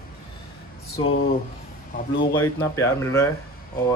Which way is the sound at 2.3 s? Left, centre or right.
Centre.